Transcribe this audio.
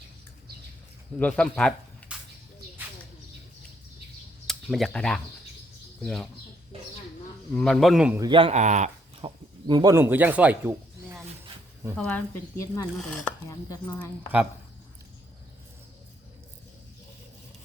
รสสัมผัส มันอยากกระด้าง พี่น้อง มันบ่นุ่มคือย่าง มันบ่นุ่มคือย่างซอยจุ แม่นเพราะว่ามันเป็นติดมันมันก็อยากแข็งจักหน่อย ครับ